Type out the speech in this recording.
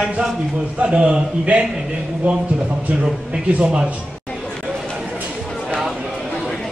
Time's up, we will start the event and then move on to the function room. Thank you so much.